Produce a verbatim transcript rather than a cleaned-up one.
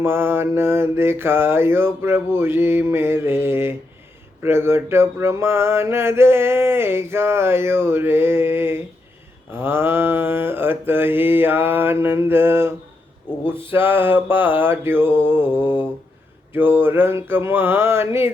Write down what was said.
પ્રમાણ દેખાયો પ્રભુજી મેરે, પ્રગટ પ્રમાણ દેખાયો રે. આ અતહી આનંદ ઉત્સાહ બાઢ્યો, જો રંક મહાનિ.